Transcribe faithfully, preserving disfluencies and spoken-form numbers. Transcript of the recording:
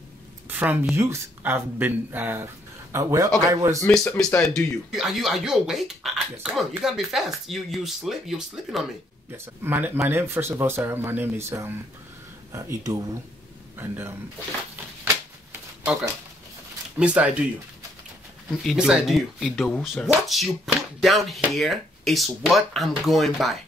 From youth, I've been. Uh, uh, well, Okay, I was. Mister Mister Idowu, are you are you awake? I, I- Yes, come on, you gotta be fast. You you sleep. You're sleeping on me. Yes, sir. My, my name, first of all, sir, my name is um, uh, Idowu, and um, Okay, Mister Idowu, Idowu, Mister Idowu. Idowu, sir. What you put down here is what I'm going by.